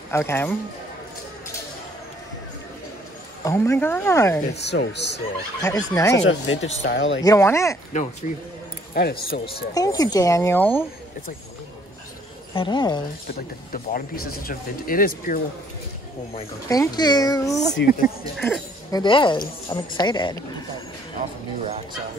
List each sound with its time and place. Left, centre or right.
0.1 s a woman's voice: centre
3.4 s a woman's voice: centre
4.6 s speech: left
5.6 s a woman's voice: centre
6.1 s speech: left
7.2 s a woman's voice: centre
7.9 s speech: left
9.8 s a woman's voice: centre
12.5 s a woman's voice: centre
14.1 s speech: left
14.4 s speech: left
16.3 s a woman's voice: centre
17.8 s speech: left
18.4 s a woman's voice: centre